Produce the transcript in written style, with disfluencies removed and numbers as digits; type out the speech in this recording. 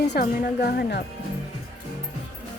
Sa amin naghahanap.